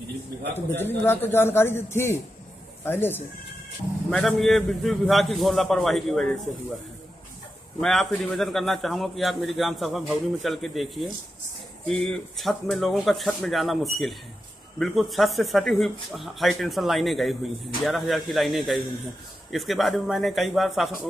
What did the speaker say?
तो बिजली विभाग को जानकारी थी पहले से। मैडम, ये बिजली विभाग की घोर लापरवाही की वजह से हुआ है। मैं आपसे निवेदन करना चाहूँगा कि आप मेरी ग्राम सभा भौरी में चल के देखिए कि छत में लोगों का छत में जाना मुश्किल है। बिल्कुल छत से सटी हुई हाई टेंशन लाइनें गई हुई हैं, 11,000 की लाइनें गई हुई हैं। इसके बारे में मैंने कई बार शासन।